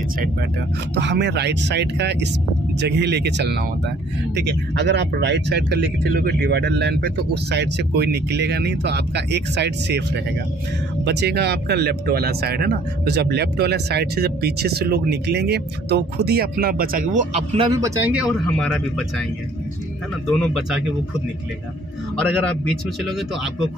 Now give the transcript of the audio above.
Side बैठे हो, तो हमें राइट साइड का इस जगह लेके चलना होता है, ठीक है। अगर आप राइट साइड का लेके चलोगे डिवाइडर लाइन पे तो उस साइड से कोई निकलेगा नहीं, तो आपका एक साइड सेफ रहेगा, बचेगा आपका लेफ्ट वाला साइड, है ना। तो जब लेफ्ट वाला साइड से जब पीछे से लोग निकलेंगे तो वो खुद ही अपना बचा के, वो अपना भी बचाएंगे और हमारा भी बचाएंगे, है ना, दोनों बचा के वो खुद निकलेगा। और अगर आप बीच में चलोगे तो आपको।